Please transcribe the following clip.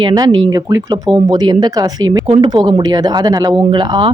ஏன்னா நீங்கள் குழிக்குள்ளே போகும்போது எந்த காசையுமே கொண்டு போக முடியாது. அதனால் உங்களை.